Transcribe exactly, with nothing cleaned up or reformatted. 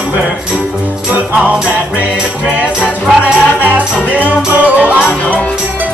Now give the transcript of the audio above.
Put on that red dress that you brought out last November. Oh, I know.